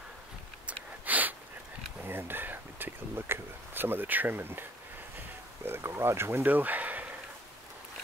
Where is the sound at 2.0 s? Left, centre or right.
Right.